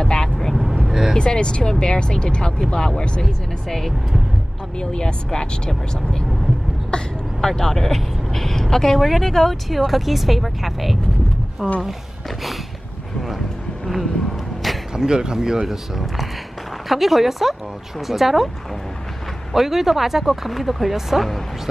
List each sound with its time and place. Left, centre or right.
0.0 s vehicle: centre
0.5 s vehicle: centre
1.1 s speech: left
4.7 s speech: left
7.4 s speech: centre
15.0 s speech: centre
16.9 s speech: centre
19.5 s speech: centre